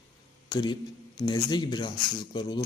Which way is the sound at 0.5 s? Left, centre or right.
Centre.